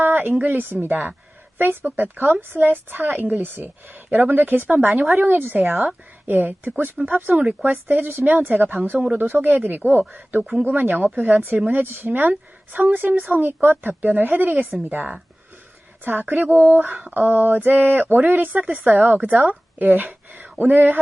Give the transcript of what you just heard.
English입니다. facebook.com/chaenglish. 여러분들 게시판 많이 활용해주세요. 예, 듣고 싶은 팝송 request 해주시면 제가 방송으로도 소개해드리고 또 궁금한 영어 표현 질문해주시면 성심성의껏 답변을 해드리겠습니다. 자, 그리고 어제 월요일이 시작됐어요. 그죠? 예. 오늘